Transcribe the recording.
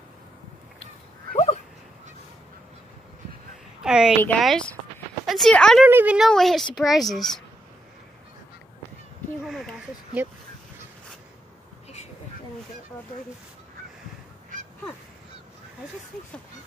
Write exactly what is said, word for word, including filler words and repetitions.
Woo. Alrighty, guys. Let's see. I don't even know what his surprise is. Can you hold my glasses? Yep. Make sure they don't get all dirty. Huh. I just think so bad.